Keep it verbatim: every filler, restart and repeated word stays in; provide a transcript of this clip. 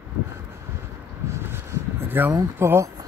Vediamo un po'.